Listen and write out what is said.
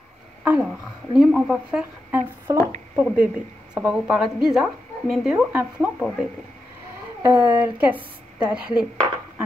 Alors, اليوم on va faire un flan pour bébé. Ça va vous paraître bizarre, mais نديرو un flan pour bébé. الكاس تاع الحليب.